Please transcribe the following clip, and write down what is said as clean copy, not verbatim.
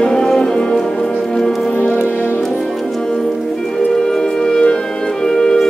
(no speech)